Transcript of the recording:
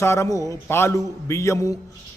సారము పాలు, బియ్యము,